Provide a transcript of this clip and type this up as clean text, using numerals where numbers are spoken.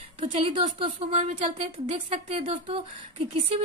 तो चलिए दोस्तों सोमवार में चलते हैं। तो देख सकते हैं दोस्तों कि किसी भी।